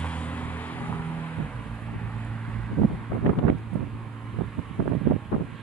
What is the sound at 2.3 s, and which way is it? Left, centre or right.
Vehicle, left.